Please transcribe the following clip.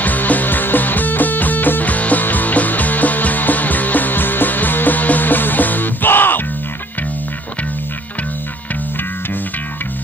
Bomb!